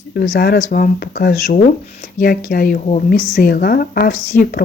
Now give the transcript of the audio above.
Зараз вам покажу, як я його місила, а всі